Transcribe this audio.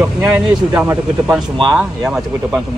Joknya ini sudah masuk ke depan semua ya, masuk ke depan semua.